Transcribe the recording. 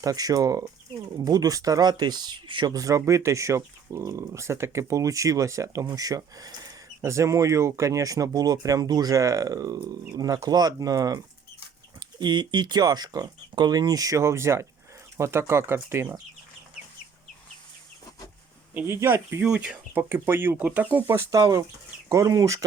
Так що буду старатись, щоб зробити, щоб все-таки вийшло, тому що зимою, звісно, було прям дуже накладно і тяжко, коли ні з чого взяти. Отака картина. Їдять, п'ють, поки поїлку таку поставив, кормушка.